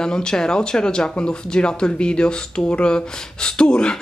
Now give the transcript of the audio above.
Non c'era, o c'era già quando ho girato il video Stur.